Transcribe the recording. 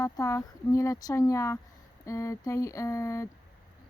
Latach nieleczenia tej.